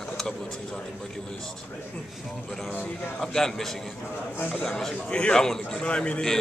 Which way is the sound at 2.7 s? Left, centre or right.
Left.